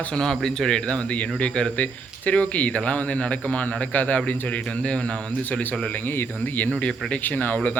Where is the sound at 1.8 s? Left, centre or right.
Left.